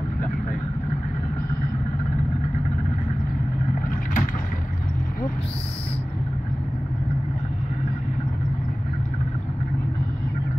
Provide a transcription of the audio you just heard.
Oops.